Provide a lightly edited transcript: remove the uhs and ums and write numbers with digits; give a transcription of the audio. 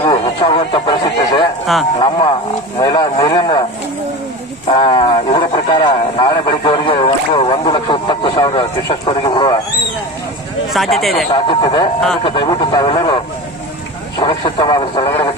ಹೆಚ್ಚಾಗುವಂತ ಪರಿಸ್ಥಿತಿ ಇದೆ. ನಮ್ಮ ಮೇಲಿನ ಇದರ ಪ್ರಕಾರ ನಾಳೆ ಬೆಳಿಗ್ಗೆವರೆಗೆ 1,20,000 ಕ್ಯೂಸೆಕ್ವರೆಗೆ ಬಿಡುವ ಸಾಧ್ಯತೆ ಇದೆ. ಸಾಧ್ಯತೆ ಇದೆ. ಅದಕ್ಕೆ ದಯವಿಟ್ಟು ತಾವೆಲ್ಲರೂ ಸುರಕ್ಷಿತವಾದ ಸ್ಥಳಗಳಿಗೆ.